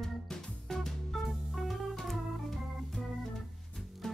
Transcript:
(no speech)